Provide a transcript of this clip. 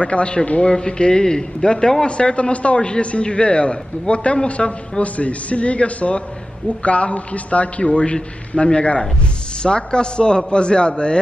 Hora que ela chegou, eu fiquei... Deu até uma certa nostalgia assim de ver ela. Eu vou até mostrar pra vocês. Se liga só o carro que está aqui hoje na minha garagem. Saca só, rapaziada,